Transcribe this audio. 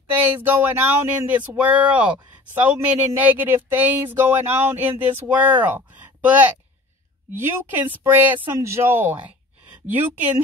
Things going on in this world. So many negative things going on in this world. But you can spread some joy. You can